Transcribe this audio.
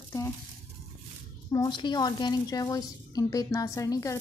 हैं। Mostly organic जो है वो इन पे इतना असर नहीं करता।